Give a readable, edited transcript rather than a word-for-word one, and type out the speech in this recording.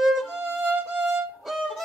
(no speech)